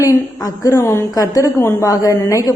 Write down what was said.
அக்கிரமம் கர்த்தருக்கு முன்பாக நினைக்க.